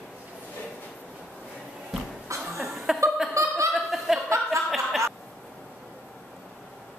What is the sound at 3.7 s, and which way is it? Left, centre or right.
Chuckle, centre.